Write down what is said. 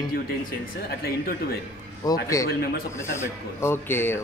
Utensils అట్లా into 12. 12 members ఒకటేసారి పెట్టుకోవచ్చు. ఓకే.